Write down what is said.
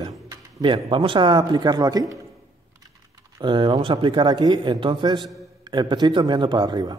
Bien, vamos a aplicarlo aquí. Vamos a aplicar aquí entonces el pececito mirando para arriba.